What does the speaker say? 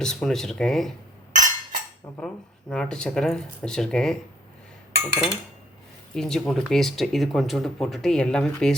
Spoon வச்சுருக்கேன். அப்புறம் நாட்டு சக்கரை வச்சுருக்கேன். அப்புறம் இஞ்சி பூண்டு பேஸ்ட்டு இது கொஞ்சோண்டு போட்டுட்டு எல்லாமே பேஸ்ட்.